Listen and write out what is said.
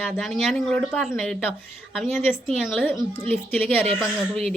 അതാണ് ഞാൻ നിങ്ങളോട് പറഞ്ഞത് കേട്ടോ. അപ്പം ഞാൻ ജസ്റ്റ് ഞങ്ങൾ ലിഫ്റ്റിൽ കയറിയപ്പോൾ നിങ്ങൾക്ക് വീഡിയോ.